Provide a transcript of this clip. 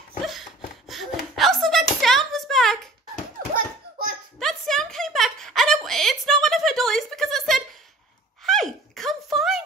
Elsa, that sound was back. What? What? That sound came back, and it's not one of her dollies because it said, hey, come find